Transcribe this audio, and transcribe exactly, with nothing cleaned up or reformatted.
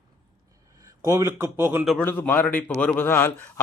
கோவிலுக்கு போகின்ற பொழுது மாரடைப்பு வருவதால்.